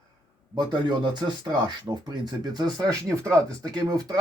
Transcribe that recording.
Батальйона. Це страшно, в принципі. Це страшні втрати. З такими втратами.